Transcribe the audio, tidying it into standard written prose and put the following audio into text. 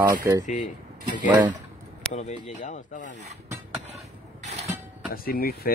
Ok. Sí, porque Bueno. Cuando llegamos estaban así muy feos.